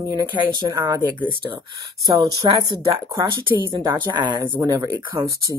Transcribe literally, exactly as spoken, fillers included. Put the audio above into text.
Communication, all that good stuff. So try to dot, cross your T's and dot your I's whenever it comes to